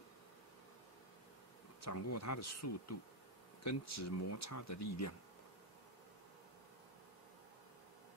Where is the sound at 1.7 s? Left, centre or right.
Left.